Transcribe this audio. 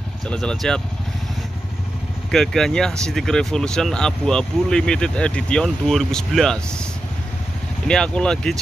Jalan-jalan sehat. Gagahnya Citic Revolution abu-abu limited edition 2011. Ini aku lagi.